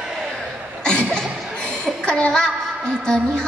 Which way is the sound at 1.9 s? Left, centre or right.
Centre.